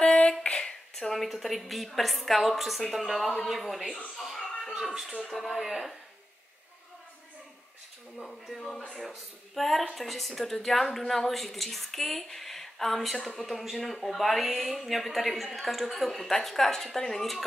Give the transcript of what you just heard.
Celé mi to tady vyprskalo, protože jsem tam dala hodně vody. Takže už to teda je. Ještě máme oddělané, jo, super. Takže si to dodělám, jdu naložit řízky a Míša to potom už jenom obalí. Měl by tady už být každou chvilku taťka, ještě tady není, říkal,